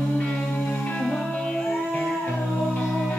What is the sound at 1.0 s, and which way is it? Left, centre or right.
Music, centre.